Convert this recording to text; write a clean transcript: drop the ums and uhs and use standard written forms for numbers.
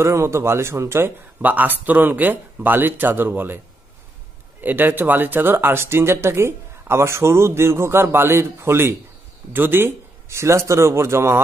মতো বালি সঞ্চয় বা আস্তরণকে বালির চাদর বলে। এটা হচ্ছে বালির চাদর। আর স্টিঞ্জারটা কি? আবার সরু দীর্ঘকার বালির ফলি যদি শিলাস্তরের উপর জমা হয়।